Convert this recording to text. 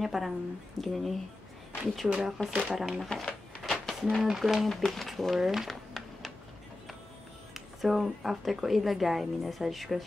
Parang ganyan yung itsura kasi parang sinunod ko lang yung picture. So, after ko ilagay, minasage ko.